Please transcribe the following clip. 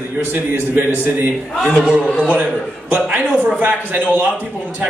Your city is the greatest city in the world, or whatever. But I know for a fact, because I know a lot of people from Texas.